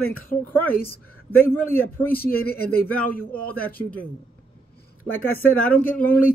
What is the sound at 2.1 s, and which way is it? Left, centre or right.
A man's voice, left.